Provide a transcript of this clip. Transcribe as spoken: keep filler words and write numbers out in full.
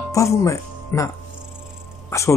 Παύουμε να ασχολούμαστε.